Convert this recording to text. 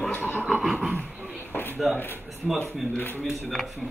Da, stimați membri ai comisiei, dacă sunt